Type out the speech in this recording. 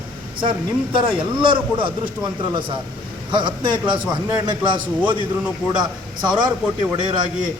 Sir, ನಿಮ್ಮ ಥರ ಎಲ್ಲರೂ ಕೂಡ ಅದೃಷ್ಟವಂತರಲ್ಲ ಸರ್. 10ನೇ ಕ್ಲಾಸು, 12ನೇ ಕ್ಲಾಸು ಓದಿದ್ರೂ ಕೂಡ ಸಾವಿರಾರು ಕೋಟಿ ಒಡೆಯರಾಗಿ.